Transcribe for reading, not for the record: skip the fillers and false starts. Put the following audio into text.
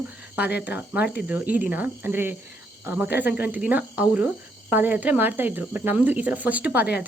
ಪಾದಯಾತ್ರೆ ಮಾಡ್ತಿದ್ರು ಈ ದಿನ. ಅಂದರೆ ಮಕರ ಸಂಕ್ರಾಂತಿ ದಿನ ಅವರು ಪಾದಯಾತ್ರೆ ಮಾಡ್ತಾಯಿದ್ರು. ಬಟ್ ನಮ್ಮದು ಈ ಸಲ ಫಸ್ಟ್ ಪಾದಯಾತ್ರೆ.